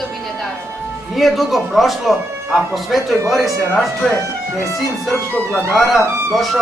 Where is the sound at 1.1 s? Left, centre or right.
Centre.